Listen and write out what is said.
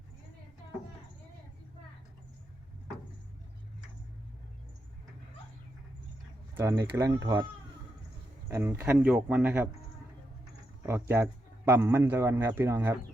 ตอนนี้กำลังถอด อันขั้นโยกมันนะครับ ออกจากปั๊มมันซะก่อนครับพี่น้องครับ